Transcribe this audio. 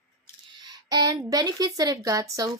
And benefits that I've got so